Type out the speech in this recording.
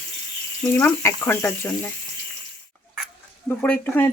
Minimum 1 ঘন্টার জন্যে। দুপুরে একটুখানি।